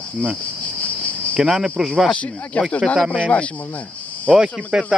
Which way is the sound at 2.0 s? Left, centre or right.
Left.